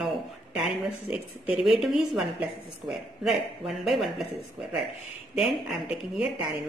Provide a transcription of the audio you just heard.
No, tan inverse x derivative is 1 plus x square, right? 1 by 1 plus x square, right? Then I am taking here tan inverse.